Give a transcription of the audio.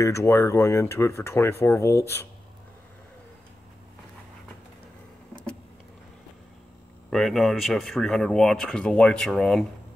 Gauge wire going into it for 24 volts. Right now I just have 300 watts because the lights are on.